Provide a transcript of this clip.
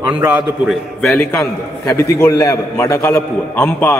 අනුරාධපුරය, Welikanda, Kebithigollewa, Madakalapuwa, Ampara.